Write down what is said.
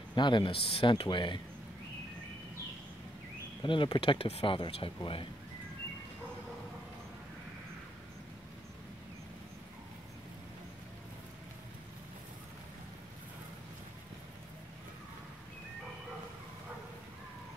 Not in a scent way, but in a protective father type way.